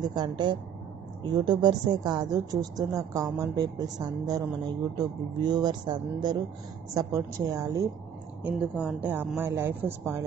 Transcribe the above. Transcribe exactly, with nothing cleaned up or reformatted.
ఎందుకంటే యూట్యూబర్సే కాదు, చూస్తున్న కామన్ పీపుల్స్ అందరూ, మన యూట్యూబ్ వ్యూవర్స్ అందరూ సపోర్ట్ చేయాలి. ఎందుకంటే అమ్మాయి లైఫ్ స్పాయిల్.